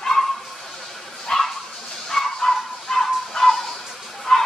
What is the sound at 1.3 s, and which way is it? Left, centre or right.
Dog, left.